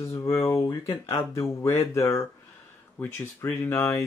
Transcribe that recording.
As well. You can add the weather, which is pretty nice.